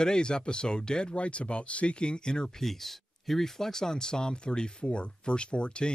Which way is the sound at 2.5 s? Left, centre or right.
Centre.